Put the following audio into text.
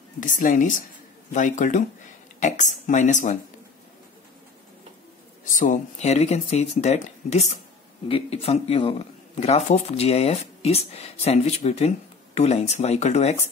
This line is y equal to x minus 1. So here we can see that this graph of GIF is sandwiched between two lines, y equal to x.